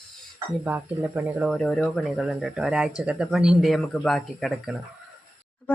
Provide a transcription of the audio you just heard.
ഇനി ബാക്കിയുള്ള പണികൾ ഓരോരോ പണികളുണ്ട് കേട്ടോ. ഒരാഴ്ചക്കത്തെ പണിയുണ്ട് നമുക്ക് ബാക്കി കിടക്കണം.